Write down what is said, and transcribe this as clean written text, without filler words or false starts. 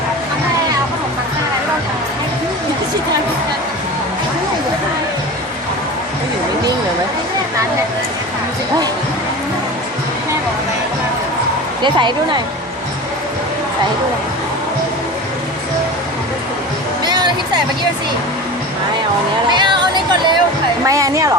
แม่เอาขนมปังไส้อะไรบ้าง ไม่อยู่นิ่งๆเลยไหม เดี๋ยวใส่ให้ดูหน่อย ใส่ให้ดูหน่อย ไม่เอาทิพย์ใส่ไปยี่สิ ไม่เอาอันเนี้ยแหละ ไม่เอาเอานี้ก่อนเร็ว ไม่อันเนี้ยเหรอ